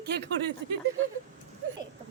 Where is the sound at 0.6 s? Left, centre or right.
Right.